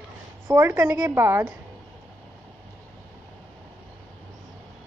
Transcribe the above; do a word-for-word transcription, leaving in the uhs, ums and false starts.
Fold करने के बाद।